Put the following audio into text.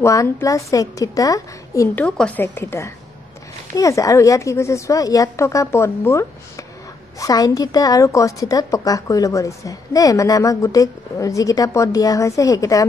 1 plus sec theta into cosec theta, ঠিক আছে? আৰু ইয়াত কি কৈছে চোৱা, ইয়াত থকা পদবোৰ চাইন থিটা আৰু কছ থিটাত প্ৰকাশ কৰি ল'ব দিছে দেই। মানে আমাক গোটেই যিকেইটা পদ দিয়া হৈছে, সেইকেইটা।